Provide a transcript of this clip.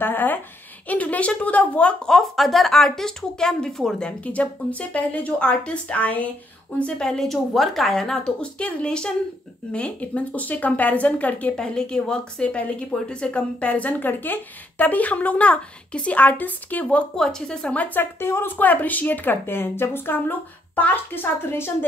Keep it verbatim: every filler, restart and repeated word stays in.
है in relation to the work of other artist who came before them, कि जब उनसे पहले जो आर्टिस्ट आए, उनसे पहले जो वर्क आया ना, तो उसके रिलेशन में, it means उससे कंपैरिजन करके, पहले के वर्क से, पहले की पोइट्री से कंपैरिजन करके, तभी हम लोग ना किसी आर्टिस्ट के वर्क को अच्छे से समझ सकते हैं और उसको अप्रिशिएट करते हैं, जब उसका हम लोग पास्ट के साथ रिलेशन।